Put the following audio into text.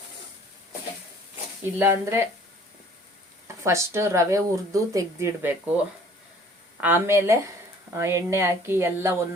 ಇಲ್ಲಾಂದರೆ ಫಸ್ಟ್ ರವೆ ಹುರಿದು ತೆಗೆದಿಡಬೇಕು, ಆಮೇಲೆ ಎಣ್ಣೆ ಹಾಕಿ ಎಲ್ಲ.